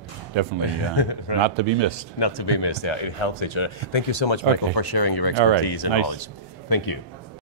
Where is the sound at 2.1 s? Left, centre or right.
Left.